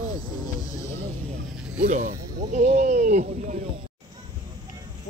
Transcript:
C'est vraiment génial. Oh là. Oh.